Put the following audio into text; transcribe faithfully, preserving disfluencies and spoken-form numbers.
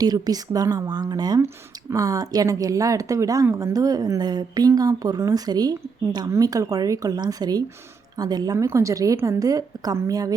ருபீஸ்க்கு தான் நான் வாங்கினேன். எனக்கு எல்லா இடத்த விட அங்கே வந்து இந்த பீங்கான் பொருளும் சரி, இந்த அம்மிக்கல் குழவிக்கல்லாம் சரி, அது எல்லாமே கொஞ்சம் ரேட் வந்து கம்மியாகவே.